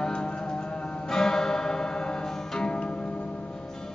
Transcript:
(no speech)